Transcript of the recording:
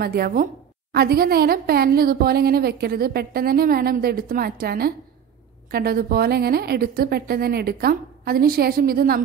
മതിയാവും. അധിക നേരം പാനിൽ ഇതുപോലെ ഇങ്ങനെ വെക്കരുത്, പെട്ടെന്ന് തന്നെ വേണം ഇത് എടുത്ത് മാറ്റാൻ. കണ്ടോ, ഇതുപോലെ ഇങ്ങനെ എടുത്ത് പെട്ടെന്ന് തന്നെ എടുക്കാം. അതിനുശേഷം ഇത്